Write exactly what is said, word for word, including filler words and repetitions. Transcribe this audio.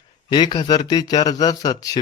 एक हजार ते चार हजार सातशे.